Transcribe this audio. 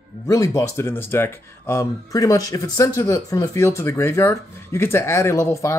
Really busted in this deck. Pretty much, if it's sent from the field to the graveyard, you get to add a level 5